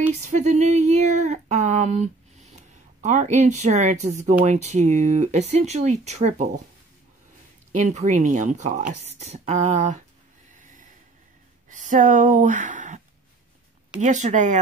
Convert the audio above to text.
For the new year, our insurance is going to essentially triple in premium cost. So yesterday